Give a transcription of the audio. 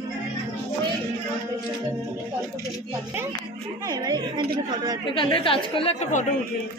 হ্যাঁ, এবারে এখান থেকে ফটো। এখান থেকে টাচ করলে একটা ফটো উঠে।